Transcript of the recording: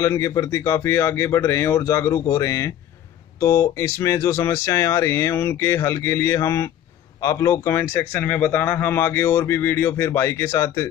के प्रति काफ़ी आगे बढ़ रहे हैं और जागरूक हो रहे हैं। तो इसमें जो समस्याएं आ रही हैं उनके हल के लिए हम आप लोग कमेंट सेक्शन में बताना, हम आगे और भी वीडियो फिर भाई के साथ।